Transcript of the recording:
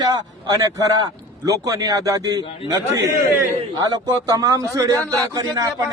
અને ખરા લોકોની આઝાદી નથી. આ લોકો તમામ ષડયંત્ર કરીને આપણને.